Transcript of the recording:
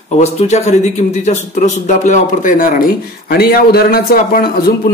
वस्तूच्या खरेदी किमतीच्या सूत्र सुद्धा आपल्याला वापरता येणार नाही. आणि या उदाहरणाचं आपण अजून पुन्हा.